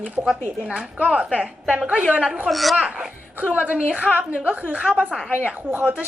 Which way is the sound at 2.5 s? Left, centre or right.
Centre.